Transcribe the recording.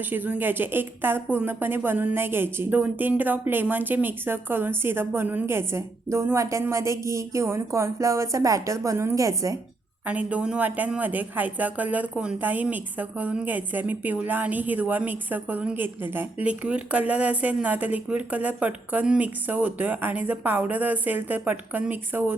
शिजून घ्यायचे. एक तार पूर्णपणे बनवून नाही घ्यायची. 2-3 ड्रॉप लेमनचे मिक्सर करून सिरप बनवून घ्यायचं आहे. 2 वाट्यांमध्ये घी घेऊन कॉर्नफ्लॉवरचा बॅटर बनवून घ्यायचं आहे आणि 2 वाट्यांमध्ये खायचा कलर कोणताही मिक्स करून घ्यायचा आहे. मी पिवळा आणि हिरवा मिक्स करून घेतलेला आहे. लिक्विड कलर असेल ना तर लिक्विड कलर पटकन मिक्स होतोय आणि जर पावडर असेल तर पटकन मिक्स होत.